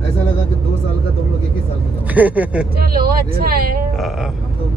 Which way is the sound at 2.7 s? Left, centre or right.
Right.